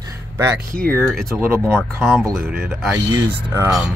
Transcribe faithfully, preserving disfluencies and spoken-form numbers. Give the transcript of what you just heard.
Back here, it's a little more convoluted. I used um,